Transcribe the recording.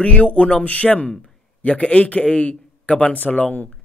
Briew un ym shem ïa kaei kaei kaban sa long.